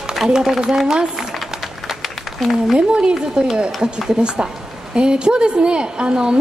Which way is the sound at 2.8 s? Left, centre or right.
Right.